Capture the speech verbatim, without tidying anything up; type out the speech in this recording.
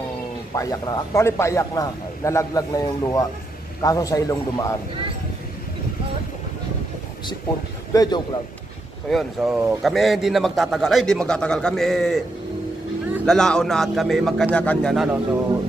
Paiyak na. Actually, paiyak na. Nalaglag na yung luha. Kaso sa ilong dumaan. Sipon. De, joke lang. So yun, so kami hindi na magtatagal. Ay, hindi magtatagal kami. Eh, lalaon na at kami magkanya-kanya na, no. So,